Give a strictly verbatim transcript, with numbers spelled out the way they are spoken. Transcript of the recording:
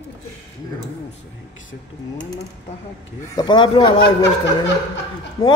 Nossa, Henrique, você tomou na tarraqueta. Dá pra abrir uma live hoje também.